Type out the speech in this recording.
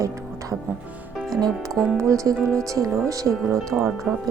একটু উঠাবো। মানে কম্বল যেগুলো ছিল সেগুলো তো ওয়ার্ড্রপে।